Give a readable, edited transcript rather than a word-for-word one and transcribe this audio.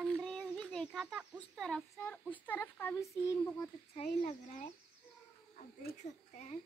Sun rays भी देखा था उस तरफ से, और उस तरफ का भी सीन बहुत अच्छा ही लग रहा है, आप देख सकते हैं।